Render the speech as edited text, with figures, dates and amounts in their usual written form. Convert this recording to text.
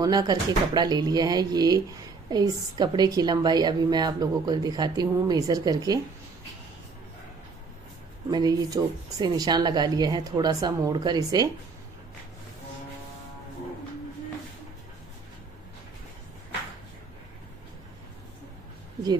ना करके कपड़ा ले लिया है। ये इस कपड़े की लंबाई अभी मैं आप लोगों को दिखाती हूँ मेज़र करके। मैंने ये चौक से निशान लगा लिया है, थोड़ा सा मोड़ कर इसे। ये।